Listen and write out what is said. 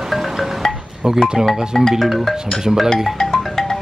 Oke, terima kasih Bilulu. Sampai jumpa lagi.